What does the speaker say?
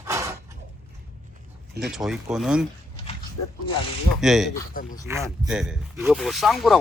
근데 저희 거는 때뿐이 아니고요. 예. 여기 잠깐 보시면 네네. 이거 보고 쌍구라고.